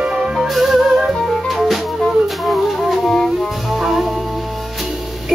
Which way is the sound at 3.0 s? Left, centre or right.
Centre.